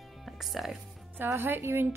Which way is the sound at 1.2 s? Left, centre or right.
Right.